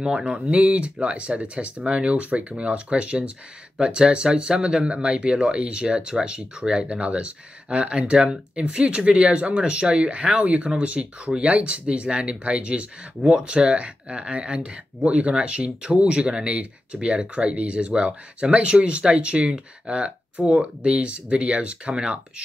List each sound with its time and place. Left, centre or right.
0.0 s speech: right